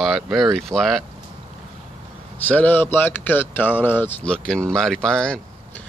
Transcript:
All right, very flat. Set up like a katana, it's looking mighty fine.